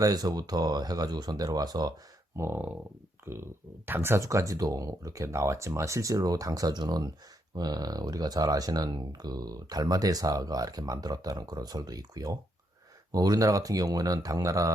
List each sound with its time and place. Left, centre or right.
0.0 s speech: right
2.3 s speech: right
4.2 s speech: right